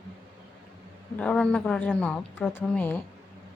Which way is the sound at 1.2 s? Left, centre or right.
Centre.